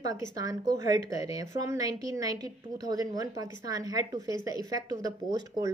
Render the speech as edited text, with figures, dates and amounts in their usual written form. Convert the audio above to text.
Pakistan को hurt कर रहे हैं। From 1990 2001 Pakistan had to face the effect of the post Cold।